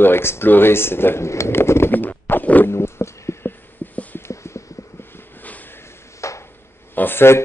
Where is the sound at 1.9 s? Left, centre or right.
Left.